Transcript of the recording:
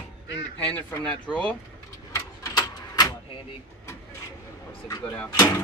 Independent from that drawer. Quite handy. Obviously we've got our